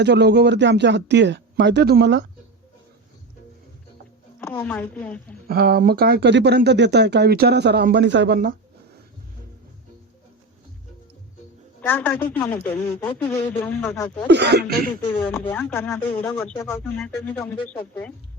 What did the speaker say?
त्याच्या लोगोवरती आमच्या हत्ती आहे, माहिती आहे तुम्हाला? हो, माहिती आहे सर. हा, मग काय कधीपर्यंत देताय काय विचारा सर अंबानी साहेबांना. त्यासाठीच म्हणत आहे मी सर की वेळ देऊन बघा सर, त्यानंतर डिसिजन द्या, कारण आता एवढ्या वर्षापासून आहे तर मी समजू शकते.